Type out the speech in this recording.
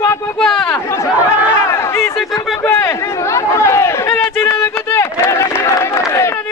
Cuá, cuá, cuá. Y se cuá, cuá, cuá. En la China me encontré.